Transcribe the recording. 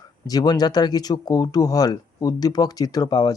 জীবনযাত্রার কিছু কৌতূহল উদ্দীপক চিত্র পাওয়া।